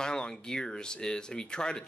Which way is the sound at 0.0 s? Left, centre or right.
Centre.